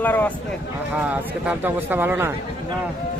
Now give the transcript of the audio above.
হ্যাঁ, আজকে তাহলে তো অবস্থা ভালো না। না।